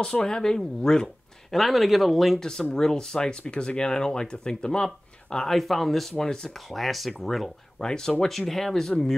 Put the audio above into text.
Also have a riddle. And I'm going to give a link to some riddle sites because, again, I don't like to think them up. I found this one. It's a classic riddle, right? So what you'd have is a